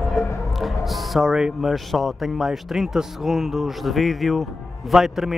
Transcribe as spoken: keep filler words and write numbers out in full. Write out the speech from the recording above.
Sorry, mas só tenho mais trinta segundos de vídeo. Vai terminar.